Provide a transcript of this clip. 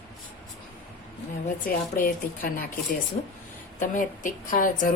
વચ્ચે આપણે તીખા નાખી દેશું. તમે તીખા જરૂર.